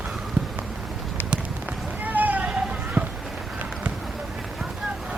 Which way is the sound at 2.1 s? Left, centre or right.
Right.